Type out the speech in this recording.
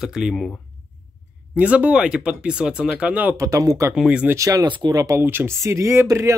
Клеймо. Не забывайте подписываться на канал, потому как мы изначально скоро получим серебряный.